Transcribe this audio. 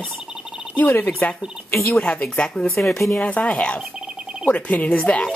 You would have exactly the same opinion as I have. What opinion is that?